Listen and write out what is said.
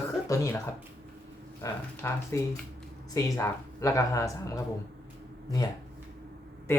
คือตัวนี้แหละครับ 54 43 แล้วก็53ครับผม เนี่ย